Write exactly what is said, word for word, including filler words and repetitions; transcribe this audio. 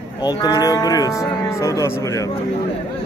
Olti million bir yuz savdosi bo'lyapti.